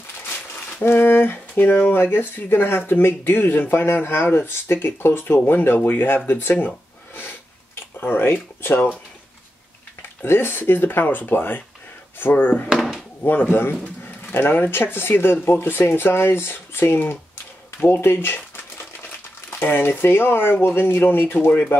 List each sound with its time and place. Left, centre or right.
0.3 s a sound: left
1.6 s speech: left
8.0 s speech: left
10.2 s speech: left
12.6 s drawer open or close: centre
13.2 s speech: left
19.6 s speech: left
21.5 s speech: left